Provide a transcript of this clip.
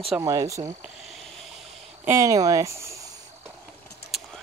Some ways, and anyway.